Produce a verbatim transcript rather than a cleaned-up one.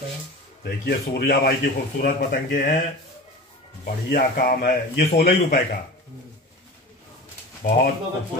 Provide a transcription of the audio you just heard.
देखिए सूर्या भाई की खूबसूरत पतंगे हैं, बढ़िया काम है। ये सोलह ही रुपए का, बहुत खूबसूरत।